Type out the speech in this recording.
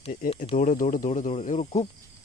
দৌড়ে দৌড়ে দৌড়ে দৌড়ে, এগুলো খুব।